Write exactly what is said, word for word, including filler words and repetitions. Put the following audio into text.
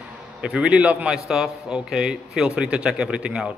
If you really love my stuff, okay, feel free to check everything out.